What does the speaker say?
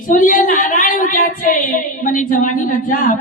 સૂર્ય નારાયણ ઉગ્યા છે, મને જવાની રજા.